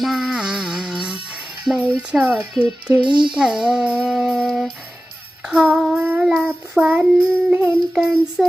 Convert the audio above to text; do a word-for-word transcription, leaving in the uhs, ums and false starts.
หน้า ไม่ชอบคิดถึงเธอ ขอหลับฝันเห็นกัน